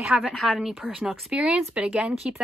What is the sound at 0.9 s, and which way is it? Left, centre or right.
Speech, centre.